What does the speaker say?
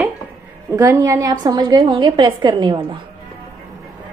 Gun यानी आप समझ गए होंगे, प्रेस करने वाला।